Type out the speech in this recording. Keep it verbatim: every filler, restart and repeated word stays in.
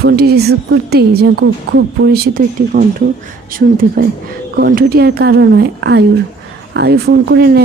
ফোনটি রিসিভ করতেই জাংকুক খুব পরিচিত একটি কণ্ঠ শুনতে পায়। কণ্ঠটি আর কারো নয়, আয়ুর। আয়ু ফোন করে।